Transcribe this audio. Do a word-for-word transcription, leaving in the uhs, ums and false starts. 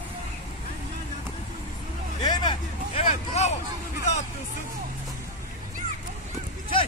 Değme. Evet, bravo. Bir daha atlıyorsun. Çek.